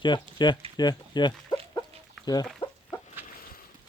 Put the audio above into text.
Gel gel gel gel. Gel.